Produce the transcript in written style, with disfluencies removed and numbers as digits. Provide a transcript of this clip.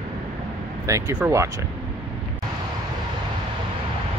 Thank you for watching.